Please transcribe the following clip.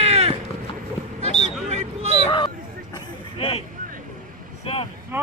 That's a great block! 8, 7.